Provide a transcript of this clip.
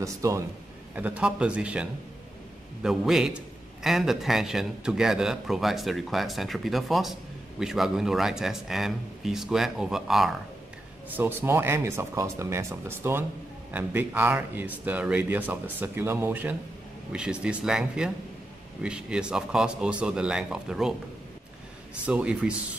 The stone. At the top position, the weight and the tension together provides the required centripetal force, which we are going to write as mv squared over r. So small m is of course the mass of the stone, and big R is the radius of the circular motion, which is this length here, which is of course also the length of the rope. So if we